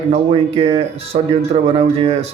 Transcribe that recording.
નવું અહીં કે ષડયંત્ર બનાવ્યું છે.